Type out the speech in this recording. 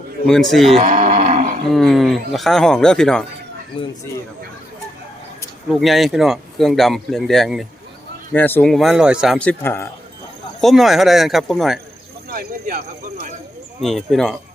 14,000ราคาห้องเด้อพี่น้อง 14,000ครับ ลูกใหญ่พี่น้องเครื่องดำแดงๆนี่ แม่สูงประมาณ135คมหน่อยเท่าใดกันครับคมหน่อย ก้มหน่อยมื่นเดียวครับก้มหน่อย นี่พี่น้อง